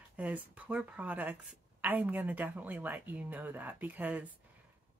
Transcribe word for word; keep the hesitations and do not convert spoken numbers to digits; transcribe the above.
As poor products, I'm gonna definitely let you know that, because